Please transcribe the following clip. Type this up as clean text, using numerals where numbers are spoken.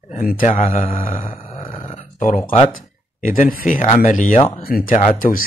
نتاع طرقات. إذن فيه عملية نتاع توسيع.